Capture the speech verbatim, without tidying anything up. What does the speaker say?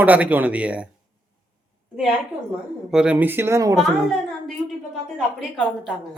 போட்டு அரைக்கணும் இதையே. இது அரைக்கணுமா? ஒரு மிக்சியில் தானே ஓட சொன்னாங்க. பால்ல நான் அந்த யூடியூப்ல பார்த்து இது அப்படியே கலந்துட்டாங்க.